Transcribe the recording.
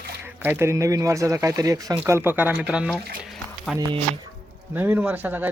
काहीतरी नवीन वर्षाचा काहीतरी एक संकल्प करा मित्रांनो आणि नवीन वर्षाचा काय.